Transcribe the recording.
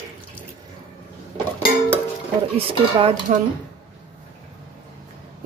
और इसके बाद हम।